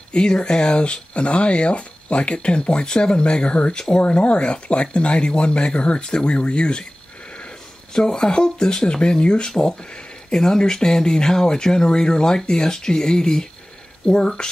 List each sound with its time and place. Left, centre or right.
0.1 s speech: left
9.5 s speech: centre